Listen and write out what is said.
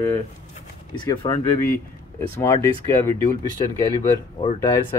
इसके फ्रंट पे भी स्मार्ट डिस्क है with dual piston calibre और टायर।